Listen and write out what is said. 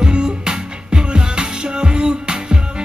Put on a show.